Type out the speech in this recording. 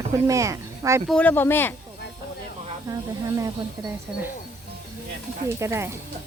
คุณแม่ไหวปูแล้วบ่แม่ เอาไปหาแม่คนก็ได้ซะนะ พี่ก็ได้